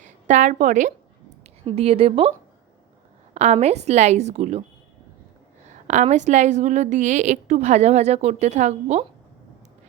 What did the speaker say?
তারপরে দিয়ে দেব আমের স্লাইসগুলো। আমের স্লাইসগুলো দিয়ে একটু ভাজা ভাজা করতে থাকবো।